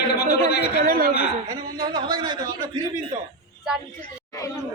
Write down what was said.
ওখান থেকে কেন।